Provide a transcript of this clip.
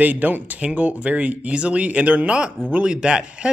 They don't tangle very easily, and they're not really that heavy.